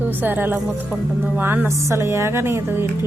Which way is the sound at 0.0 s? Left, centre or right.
Centre.